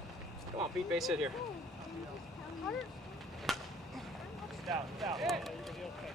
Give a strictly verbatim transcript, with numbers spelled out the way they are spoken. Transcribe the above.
Come on, Pete, base hit here. Down, down.